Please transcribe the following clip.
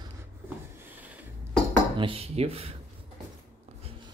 Массив.